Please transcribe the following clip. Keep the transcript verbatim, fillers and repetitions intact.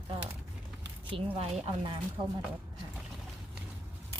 ก็ ทิ้งไว้เอาน้ำเข้ามารดค่ะ